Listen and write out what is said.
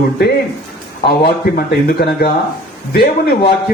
ఉంటే ఆ వాక్యం అంటే, ఎందుకనగా దేవుని వాక్యం.